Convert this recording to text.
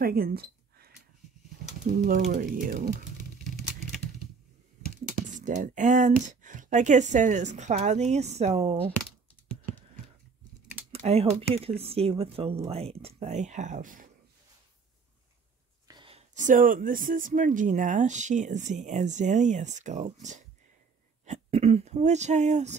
I can lower you instead. And like I said, it's cloudy, so I hope you can see with the light that I have. So this is Murdena. She is the Azalea sculpt, which I also